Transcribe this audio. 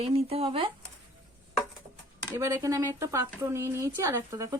নিতে হবে। এবার এখানে আমি একটা পাত্র নিয়ে নিয়েছি, আর একটা দেখো।